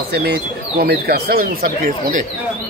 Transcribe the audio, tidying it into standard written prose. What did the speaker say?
Semente, com a medicação, ele não sabe o que responder.